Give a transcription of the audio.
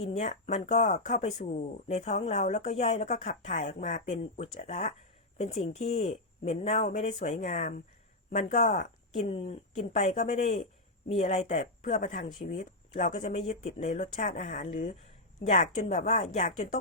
กินเนี้ยมันก็เข้าไปสู่ในท้องเราแล้วก็ย่อยแล้วก็ขับถ่ายออกมาเป็นอุจจาระ เป็นสิ่งที่เหม็นเน่าไม่ได้สวยงาม มันก็กินกินไปก็ไม่ได้มีอะไรแต่เพื่อประทังชีวิต เราก็จะไม่ยึดติดในรสชาติอาหารหรืออยากจนแบบว่าอยากจนต้อง